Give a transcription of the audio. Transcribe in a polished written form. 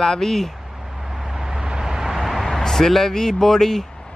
La vie. C'est la vie, buddy.